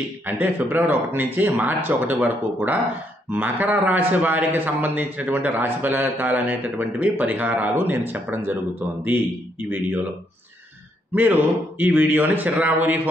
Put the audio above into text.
అంటే ఫిబ్రవరి 1 నుంచి మార్చి 1 వరకు కూడా మకర రాశి వారికి సంబంధించినటువంటి రాశి ఫలితాలు అనేటటువంటివి పరిహారాలు నేను చెప్పడం జరుగుతోంది ఈ వీడియోలో. మీరు ఈ వీడియోని చిర్రావూరి.